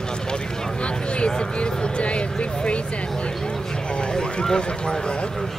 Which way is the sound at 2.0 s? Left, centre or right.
Left.